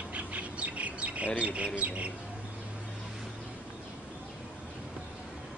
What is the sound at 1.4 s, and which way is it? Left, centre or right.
Speech, right.